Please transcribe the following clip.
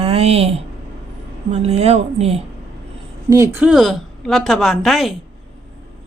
มาแล้วนี่ นี่คือรัฐบาลไทย